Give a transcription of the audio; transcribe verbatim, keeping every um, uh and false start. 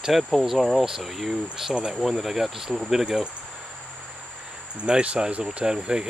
Tadpoles are also. You saw that one that I got just a little bit ago. Nice size little tadpole.